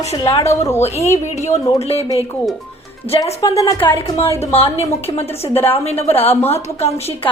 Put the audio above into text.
ಲಾಡ್ ಅವರು ಈ ವಿಡಿಯೋ ನೋಡಲೇಬೇಕು. ಜನಸ್ಪಂದನ ಕಾರ್ಯಕ್ರಮ ಇದು ಮಾನ್ಯ ಮುಖ್ಯಮಂತ್ರಿ ಸಿದ್ದರಾಮಯ್ಯನವರ ಮಹತ್ವಾಕಾಂಕ್ಷಿ.